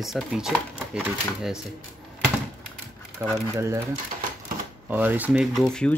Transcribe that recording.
हिस्सा पीछे, ये देखिए ऐसे कवर निकल जाएगा। और इसमें एक दो फ्यूज।